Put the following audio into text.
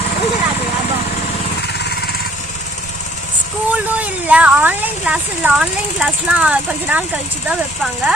ஸ்கூலும் இல்லை, online class இல்லை. ஆன்லைன் கிளாஸ்லாம் கொஞ்ச நாள் கழிச்சு தான் வைப்பாங்க.